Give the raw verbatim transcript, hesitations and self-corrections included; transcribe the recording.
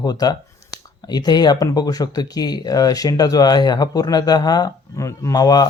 होता. इथेही आपण बघू शकतो की शेंडा जो आहे हा पूर्णतः मावा.